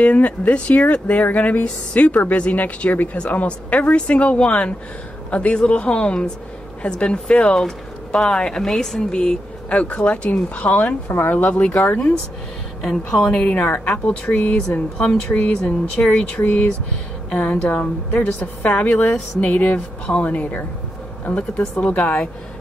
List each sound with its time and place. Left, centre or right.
0.0 s speech: left
12.8 s a woman's voice: centre
13.4 s speech: left